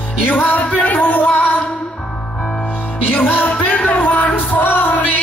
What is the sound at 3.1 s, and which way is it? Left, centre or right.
Music, left.